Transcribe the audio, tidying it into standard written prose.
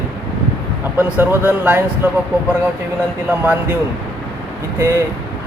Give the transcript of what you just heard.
आपण सर्वजण Lions club of कोपरगावच्या विनंतीला मान देऊन इथे.